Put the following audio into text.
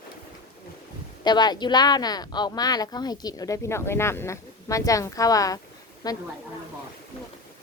แต่ว่าอยู่ลาวน่ะ ออกมาแล้วเขาให้กินเอาได้พี่น้องไว้น้ำนะมันจังเขาว่ามัน ตรวจเอาระบอก